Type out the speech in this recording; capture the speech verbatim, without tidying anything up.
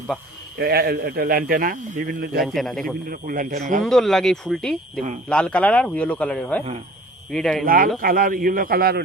বাহ। এ- এ- এটা ল্যান্টেনা, বিভিন্ন জাতির ল্যান্টেনা, দেখুন। বিভিন্ন রকম ল্যান্টেনা। সুন্দর লাগে এই ফুলটি দেখুন, হুম। লাল কালার আর ইয়েলো কালারের হয়। হ্যাঁ। রেড আর লাল colour, yellow colour.